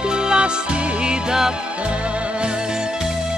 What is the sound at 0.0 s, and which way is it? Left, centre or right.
Music, right.